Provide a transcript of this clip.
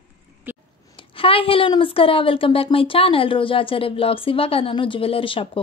Hi, hello, ನಮಸ್ಕಾರ, welcome back my channel Rojacharya vlogs. ಇವಾಗ ನಾನು ಜ್ಯುವೆಲರಿ ಶಾಪ್ಗೆ.